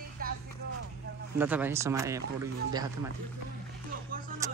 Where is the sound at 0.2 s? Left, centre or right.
Right.